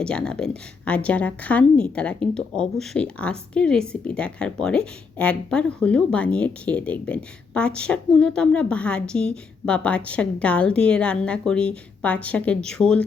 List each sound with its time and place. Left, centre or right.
0.0 s a woman's voice: centre